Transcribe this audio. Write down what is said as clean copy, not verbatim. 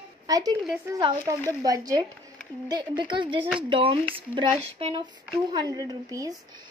I think this is out of the budget because this is Dom's brush pen of 200 rupees.